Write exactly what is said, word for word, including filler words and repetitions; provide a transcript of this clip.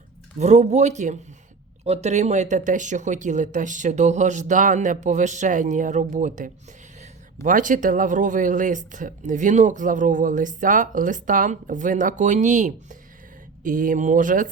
В роботі отримаєте те, що хотіли, те, що довгождане повишення роботи. Бачите, лавровий лист, вінок з лаврового листя, листа, ви на коні. І може.